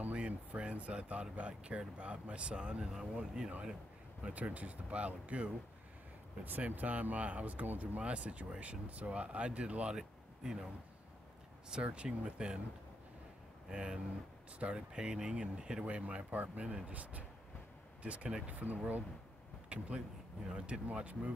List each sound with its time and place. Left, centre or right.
0.1 s speech: right
4.3 s speech: right
6.4 s speech: right
9.9 s a sound: centre
11.7 s speech: right
13.7 s speech: centre